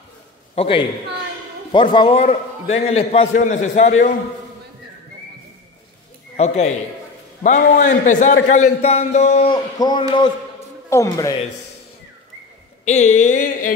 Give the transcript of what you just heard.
Ok. Por favor, den el espacio necesario. Ok. Vamos a empezar calentando con los hombres. Y